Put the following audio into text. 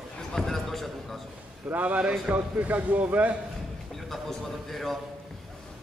Już ma teraz dosiad Łukasz. Prawa ręka odpycha głowę. Minuta poszła dopiero.